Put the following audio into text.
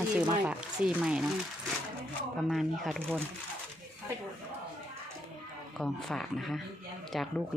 ซื้อมาฝากสี่ใหม่เนาะ ประมาณนี้ค่ะทุกคน ของฝากนะคะ จากลูก